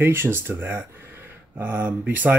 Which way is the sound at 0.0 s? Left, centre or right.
Right.